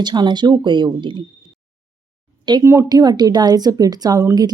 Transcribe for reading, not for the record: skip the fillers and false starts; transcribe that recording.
छान अशी उकळी येऊ दिली. एक मोठी वाटी डाळीचं पीठ चाळून घेतलं.